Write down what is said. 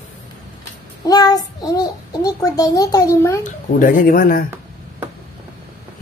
Ini kudanya dari mana? Kudanya di mana?